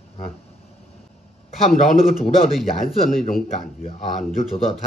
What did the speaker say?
啊，看不着那个主料的颜色那种感觉啊，你就知道它。